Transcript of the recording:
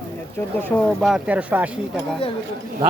1400 বা 1380 টাকা।